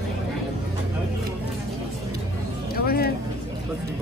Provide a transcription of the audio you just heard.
Over here.